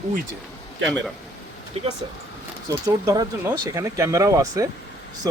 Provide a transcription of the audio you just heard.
ওই যে ক্যামেরা, ঠিক আছে? সো চোর ধরার জন্য সেখানে ক্যামেরাও আছে। সো।